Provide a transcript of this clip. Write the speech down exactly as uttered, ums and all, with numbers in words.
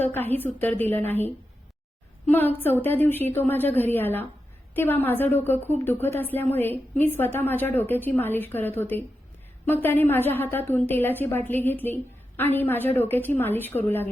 काहीच उत्तर दिलं नाही. मग चौथ्या दिवशी तो माझ्या घरी आला तेव्हा माझं डोकं खूप दुखत असल्यामुळे मी स्वतः माझ्या डोक्याची मालिश करत होते. मग त्याने माझ्या हातातून तेलाची बाटली घेतली आणि माझ्या डोक्याची मालिश करू लागला.